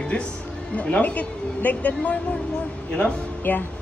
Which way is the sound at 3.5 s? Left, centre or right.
Left.